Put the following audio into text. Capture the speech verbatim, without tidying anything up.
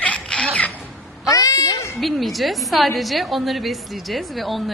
Ama file binmeyeceğiz. Sadece onları besleyeceğiz ve onları